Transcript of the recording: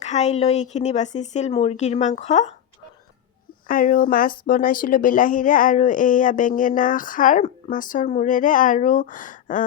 খাই লৈ এইখিনি বাচিছিল মুৰ্গীৰ মাংস। আৰু মাছ বনাইছিলোঁ বিলাহীৰে আৰু এয়া বেঙেনা খাৰ মাছৰ মূৰেৰে আৰু।